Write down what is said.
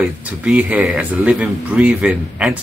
To be here as a living, breathing entity.